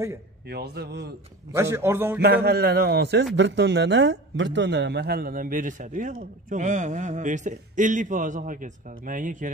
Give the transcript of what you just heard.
Yozda bu Вообще arzon bo'lib ketadi. Mahalladan olsangiz 1 tonnadan, 1 tonnadan mahalladan berishadi. Ko'mir. Ha. Bersa 50% xokka chiqadi. Menga kerak.